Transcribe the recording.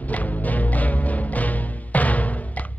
(no speech)